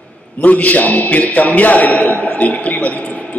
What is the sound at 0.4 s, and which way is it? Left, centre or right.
A man's voice, left.